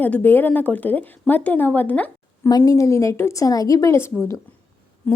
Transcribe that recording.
ಅದು ಬೇರನ್ನು ಕೊಡ್ತದೆ. ಮತ್ತು ನಾವು ಅದನ್ನು ಮಣ್ಣಿನಲ್ಲಿ ನೆಟ್ಟು ಚೆನ್ನಾಗಿ ಬೆಳೆಸ್ಬೋದು.